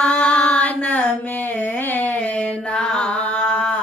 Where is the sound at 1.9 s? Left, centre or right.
Left.